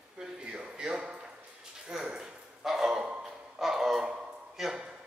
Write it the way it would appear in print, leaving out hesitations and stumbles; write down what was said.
Good heel, heel. Good. Uh-oh, uh-oh. Heel.